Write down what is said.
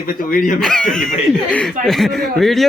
Video. Video.